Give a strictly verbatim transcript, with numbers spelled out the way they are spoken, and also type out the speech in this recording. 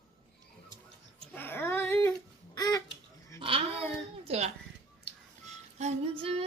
아, 좋아. 아이고, 좋아.